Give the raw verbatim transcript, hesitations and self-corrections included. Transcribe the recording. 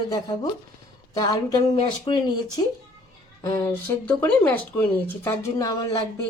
দেখাবো। তা আলুটা আমি ম্যাশ করে নিয়েছি, সেদ্ধ করে ম্যাশ করে নিয়েছি। তার জন্য আমার লাগবে।